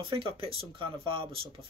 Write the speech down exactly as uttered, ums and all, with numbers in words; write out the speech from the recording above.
I think I've picked some kind of virus up. I